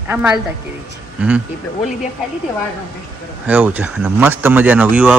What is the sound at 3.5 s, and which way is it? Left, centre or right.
Speech, centre.